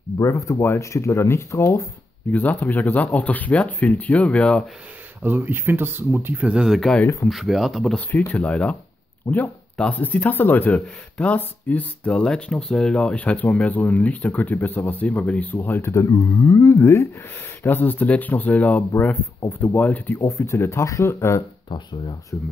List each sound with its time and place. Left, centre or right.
0.2 s speech: left
2.3 s speech: left
5.2 s speech: right
6.4 s speech: centre
8.3 s speech: left
9.3 s speech: left
9.9 s speech: left
12.1 s speech: centre; by 15.9 s left
15.9 s speech: left
17.6 s speech: left
20.2 s speech: left